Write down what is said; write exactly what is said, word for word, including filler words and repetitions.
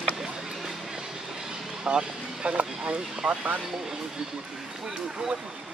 ថតខឹងអញថតបានមួកវិញខ្លួន។